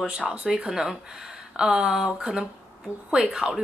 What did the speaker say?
少，所以可能不会考虑。